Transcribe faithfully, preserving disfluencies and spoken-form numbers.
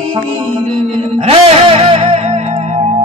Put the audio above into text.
अरे।